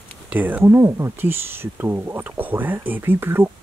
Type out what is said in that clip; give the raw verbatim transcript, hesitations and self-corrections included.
で、このティッシュと、あとこれエビブロッ